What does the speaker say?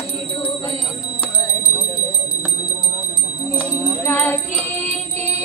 ನಿನ್ನ ಕೀರ್ತಿ.